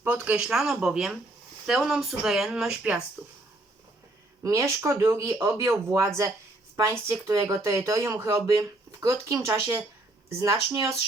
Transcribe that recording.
Podkreślano bowiem pełną suwerenność Piastów. Mieszko II objął władzę w państwie, którego terytorium Chrobry w krótkim czasie znacznie rozszerzył.